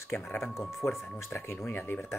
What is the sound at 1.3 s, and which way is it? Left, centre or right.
Speech, left.